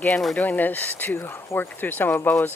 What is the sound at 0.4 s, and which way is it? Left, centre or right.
Speech, left.